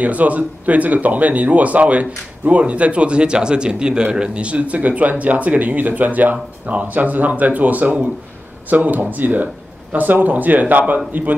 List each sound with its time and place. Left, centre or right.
0.0 s speech: right